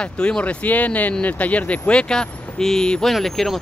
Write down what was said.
Estuvimos recién en el taller de cueca y bueno, les quiero mostrar.